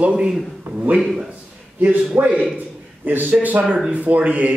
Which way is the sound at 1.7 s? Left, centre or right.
Right.